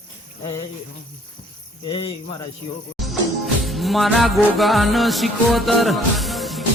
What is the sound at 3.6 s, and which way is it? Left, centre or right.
Music, centre.